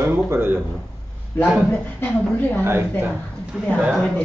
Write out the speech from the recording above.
Mismo, pero ellos no. La compré un regalo. Ahí está.